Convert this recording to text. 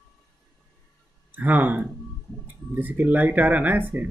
हाँ, जैसे कि लाइट आ रहा है ना ऐसे।